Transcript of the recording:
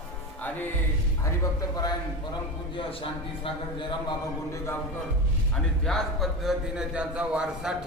आणि हरिभक्त परायण परमपूज्य शांतीसागर जयराम बाबा गोंडेगावकर आणि त्याच पद्धतीने त्यांचा वारसा.